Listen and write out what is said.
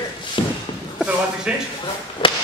So let's exchange.